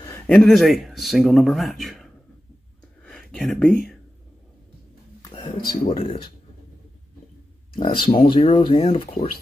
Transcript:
And it is a single number match. Can it be? Let's see what it is. Small zeros and, of course,